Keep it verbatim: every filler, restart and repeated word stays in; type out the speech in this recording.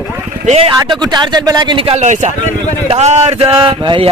ये ऑटो को टार्जन बना के निकाल लो ऐसा टार्जन भाई।